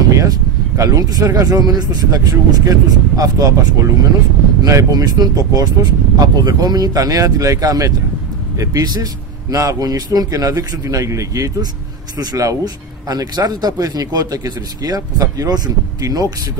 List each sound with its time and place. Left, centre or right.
0.2 s speech: right